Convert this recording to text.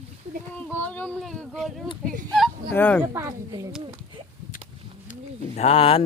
গরম লাগে, গরম লাগে। হ্যাঁ। ধান।